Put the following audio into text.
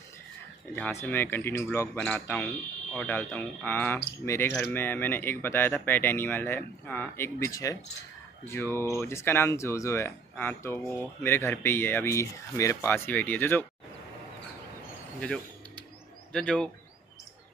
जहाँ से मैं कंटिन्यू ब्लॉग बनाता हूँ और डालता हूँ। मेरे घर में मैंने एक बताया था पेट एनिमल है, एक बिच है जो जिसका नाम जोजो है। तो वो मेरे घर पे ही है, अभी मेरे पास ही बैठी है। जोजो जोजो जोजो।